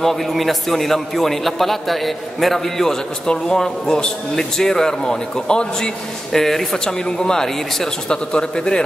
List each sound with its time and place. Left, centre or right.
0.0 s a man's voice: centre
8.1 s a man's voice: centre